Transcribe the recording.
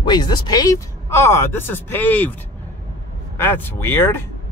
Wait, is this paved? Oh, this is paved. That's weird.